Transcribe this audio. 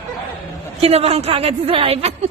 Kinabahan ka agad si Sir Ivan.